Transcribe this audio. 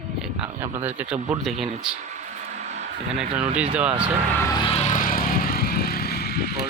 আমি আপনাদেরকে একটা বোর্ড দেখিয়ে নিচ্ছি। এখানে একটা নোটিশ দেওয়া আছে।